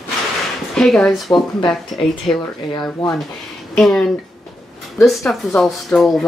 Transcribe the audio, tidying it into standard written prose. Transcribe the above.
Hey guys, welcome back to A Taylor AI1. And this stuff is all still